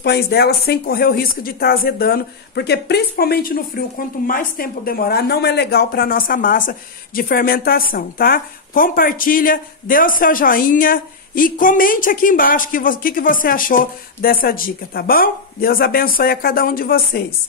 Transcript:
Pães dela sem correr o risco de estar azedando, porque principalmente no frio, quanto mais tempo demorar, não é legal para nossa massa de fermentação, tá? Compartilha, dê o seu joinha e comente aqui embaixo o que você achou dessa dica, tá bom? Deus abençoe a cada um de vocês.